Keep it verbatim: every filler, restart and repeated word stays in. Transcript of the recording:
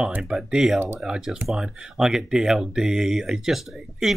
But D L, I just find I get D L D E. It just even.